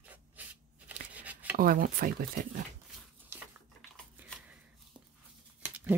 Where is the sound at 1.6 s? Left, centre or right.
Right.